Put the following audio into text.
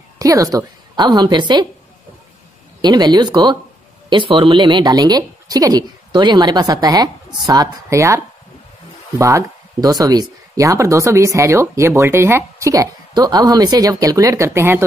ठीक है दोस्तों, अब हम फिर से इन वैल्यूज को इस फॉर्मूले में डालेंगे। ठीक है जी, तो ये हमारे पास आता है 7000 भाग 220, यहाँ पर 220 है जो ये वोल्टेज है। ठीक है, तो अब हम इसे जब कैलकुलेट करते हैं तो